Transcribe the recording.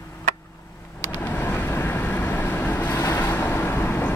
(no speech)